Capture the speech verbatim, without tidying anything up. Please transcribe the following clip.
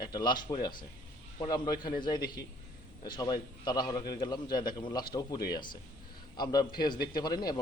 একটা লাশ পড়ে আছে। পরে আমরা ওইখানে যাই দেখি, সবাই তাড়াহুড়া করে গেলাম, যাই দেখলাম লাশটা উপরেই আছে। আমরা ফেস দেখতে পারিনি এবং।